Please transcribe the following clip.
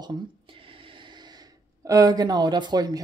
Genau, da freue ich mich.